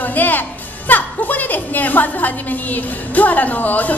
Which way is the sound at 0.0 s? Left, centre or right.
Left.